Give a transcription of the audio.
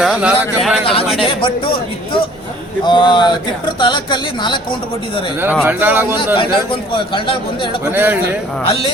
ಆಗಿದೆ, ಬಟ್ ಇತ್ತು ತಿಪಟೂರು ತಾಲೂಕಲ್ಲಿ ನಾಲ್ಕು ಕೌಂಟರ್ ಕೊಟ್ಟಿದ್ದಾರೆ. ಕಲ್ಡಾಳ್ ಒಂದು, ಎರಡು ಕೊಟ್ಟಿದ್ದಾರೆ. ಅಲ್ಲಿ.